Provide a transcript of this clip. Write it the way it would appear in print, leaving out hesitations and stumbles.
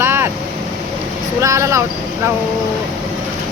ราษฎร์ สุราษฎร์แล้วเรา